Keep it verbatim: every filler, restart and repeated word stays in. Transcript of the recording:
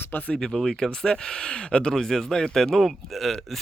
Спасибі велике все. Друзі, знаєте, ну. е,